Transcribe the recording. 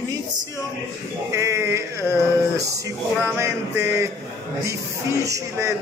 Inizio è sicuramente difficile.